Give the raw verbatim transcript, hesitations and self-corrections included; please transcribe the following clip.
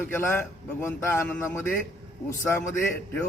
केला. भगवंता आनंदामध्ये, उत्साहामध्ये ठेव.